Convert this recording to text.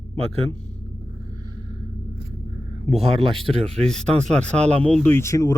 Bakın. Buharlaştırıyor. Rezistanslar sağlam olduğu için.